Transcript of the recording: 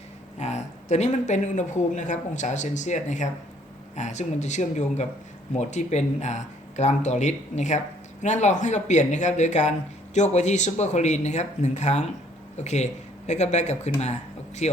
ตัวนี้มันเป็นอุณหภูมินะครับองศาเซลเซียสนะครับซึ่งมันจะเชื่อมโยงกับโหมดที่เป็นกรัมต่อลิตรนะครับเพราะฉะนั้นเราให้เราเปลี่ยนนะครับโดยการโยกไปที่ซูเปอร์คลอรีนนะครับหนึ่งครั้งโอเค แล้วก็ back กลับขึ้นมาที่